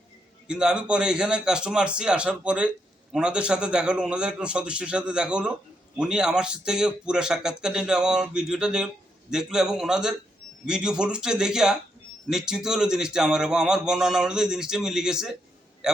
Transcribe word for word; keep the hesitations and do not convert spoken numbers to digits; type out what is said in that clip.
কিন্তু আমি পরে এখানে কাস্টমার আসছি, আসার পরে ওনাদের সাথে দেখা হলো, ওনাদের একজন সদস্যের সাথে দেখা হলো। উনি আমার থেকে পুরো সাক্ষাৎকার নিল, আমার ভিডিওটা দেখলো এবং ওনাদের ভিডিও ফুটেজটা দেখিয়া নিশ্চিত হলো জিনিসটা আমার এবং আমার বর্ণনা অনুযায়ী জিনিসটা মিলে গেছে।